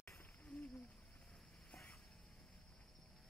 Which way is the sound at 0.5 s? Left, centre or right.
Left.